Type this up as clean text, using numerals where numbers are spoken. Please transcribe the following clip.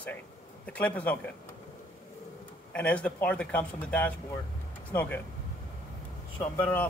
Saying. The clip is no good. And as the part that comes from the dashboard, it's no good. So I'm better off.